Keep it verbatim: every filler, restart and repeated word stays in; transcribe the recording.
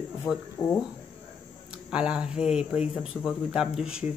Votre eau à la veille, par exemple sur votre table de chevet.